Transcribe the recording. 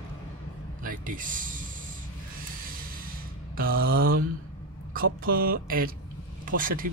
Like this. The copper at positive.